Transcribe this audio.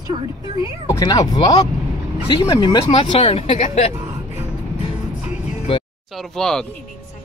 Oh, can I vlog? See, you made me miss my turn. But so the vlog.